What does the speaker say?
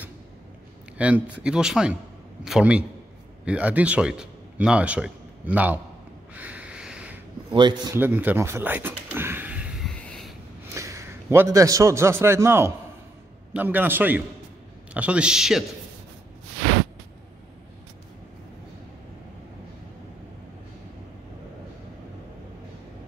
And it was fine for me. I didn't saw it. Now I saw it. Now. Wait, let me turn off the light. What did I saw just right now? I'm gonna show you. I saw this shit.